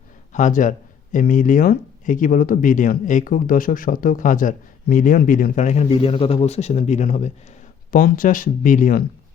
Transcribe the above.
হাজার, a million, এ কি বলতো বিলিয়ন, একক, দশক, শতক, হাজার, মিলিয়ন, বিলিয়ন, কারণ এখানে বিলিয়নের কথা বলছে সেজন্য বিলিয়ন হবে। 50 বিলিয়ন।